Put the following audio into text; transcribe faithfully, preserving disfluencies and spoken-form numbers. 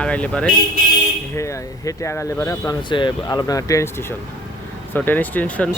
আগাইলে পারে, হেঁটে আগাইলে পারে আপনার হচ্ছে Alamdanga train station. So train station.